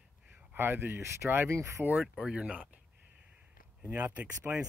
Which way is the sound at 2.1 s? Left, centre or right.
Centre.